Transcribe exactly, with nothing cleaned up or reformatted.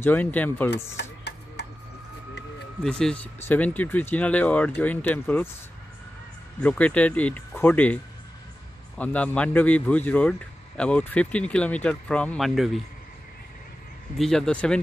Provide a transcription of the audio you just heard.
Jain temples. This is seventy-two Jinalaya or Jain temples located in Khode on the Mandavi Bhuj Road, about fifteen kilometers from Mandavi. These are the seven.